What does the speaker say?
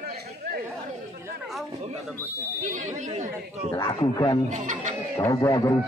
Kita lakukan coba.